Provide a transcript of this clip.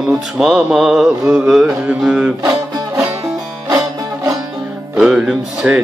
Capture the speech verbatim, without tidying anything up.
Unutmamalı ölümü. Ölüm seni.